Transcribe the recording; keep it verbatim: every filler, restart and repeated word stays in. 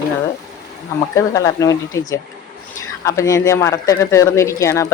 നമുക്കത് കളറിന് വേണ്ടിയിട്ട് ചേർക്കാം. അപ്പം ഞാൻ വറുത്തൊക്കെ തീർന്നിരിക്കുകയാണ്. അപ്പം.